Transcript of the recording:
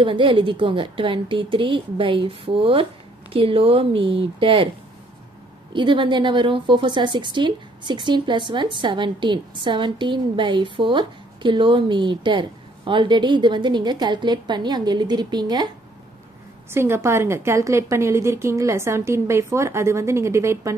வந்து எழுதிக்கோங்க, 23/4 kilometre. இது வந்து என்ன வரும்? 4 4 are 16, 16 plus 1 17, 17/4 kilometre. Already இது வந்து நீங்கள் கால்குலேட் பண்ணி அங்கே எழுதிருப்பீங்க. ஸோ இங்கே பாருங்கள், கால்குலேட் பண்ணி எழுதிருக்கீங்களா 17/4. அது வந்து நீங்கள் டிவைட் பண்ண.